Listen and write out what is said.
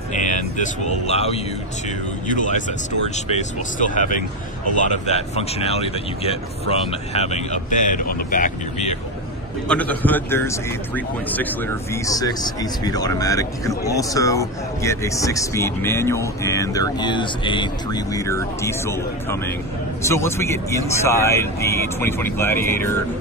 And this will allow you to utilize that storage space while still having a lot of that functionality that you get from having a bed on the back of your vehicle. Under the hood, there's a 3.6 liter V6 8-speed automatic. You can also get a 6-speed manual, and there is a 3-liter diesel coming. So once we get inside the 2020 Gladiator,